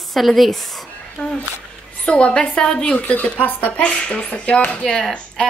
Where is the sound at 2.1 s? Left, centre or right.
Left.